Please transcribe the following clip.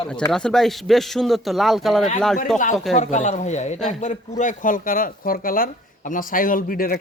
আচ্ছা রাসেল ভাই, বেশ সুন্দর তো লাল কালারের, লাল টকটকে কালার ভাইয়া, এটা একবারে পুরাই খড় কালার, আপনার সাইহল ব্রিডের।